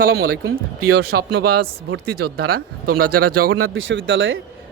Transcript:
আসসালামু আলাইকুম প্রিয় স্বপ্নবাজ ভর্তি যোদ্ধারা, তোমরা যারা জগন্নাথ বিশ্ববিদ্যালয়ে